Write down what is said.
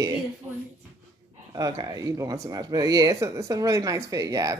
Beautiful. Okay, you're doing too much. But yeah, it's a really nice fit, guys.